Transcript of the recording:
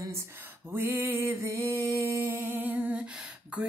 Within.